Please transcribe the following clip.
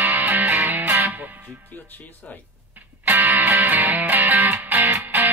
あ、実機が小さい。